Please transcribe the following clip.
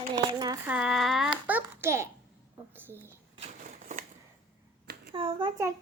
นี้นะคะปึ๊บแกะ โอเค เราก็จะ